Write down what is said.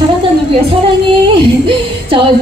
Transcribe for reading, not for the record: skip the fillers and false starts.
잘한다 누구야 사랑해. 자.